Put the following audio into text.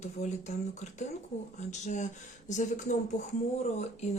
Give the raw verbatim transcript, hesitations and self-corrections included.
Доволі темну картинку, адже за вікном похмуро і